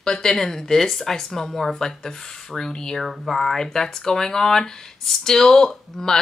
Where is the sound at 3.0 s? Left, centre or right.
Centre.